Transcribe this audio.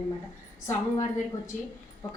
అనమాట. స్వామివారి దగ్గరికి వచ్చి ఒక